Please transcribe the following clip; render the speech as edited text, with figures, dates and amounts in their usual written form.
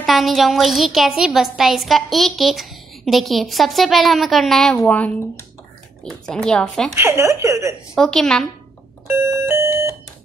बताने जाऊंगा ये कैसे बजता है, इसका एक एक। देखिए सबसे पहले हमें करना है 1, ये ऑफ है। Hello children. Okay ma'am.